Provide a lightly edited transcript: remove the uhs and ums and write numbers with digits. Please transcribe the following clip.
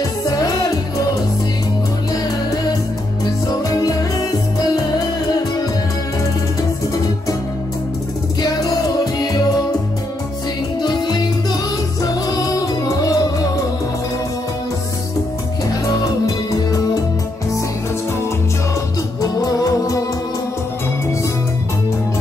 Es algo singular, me sobran las palabras. ¿Qué hago yo sin tus lindos ojos? ¿Qué hago yo si no escucho tu voz?